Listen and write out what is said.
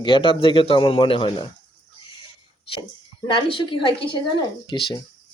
Get up দেখে তো আমার মনে হয় না। নারী সুখী হয় কিসে জানেন? কিসে?